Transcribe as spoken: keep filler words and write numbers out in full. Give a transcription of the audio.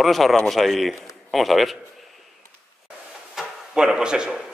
Nos ahorramos ahí. Vamos a ver. Bueno, pues eso.